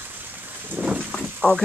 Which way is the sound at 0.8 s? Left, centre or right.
Right.